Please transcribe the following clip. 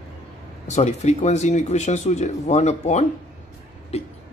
Sorry, ફ્રીક્વન્સીનું equation શું છે? One upon T.